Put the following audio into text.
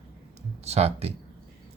7।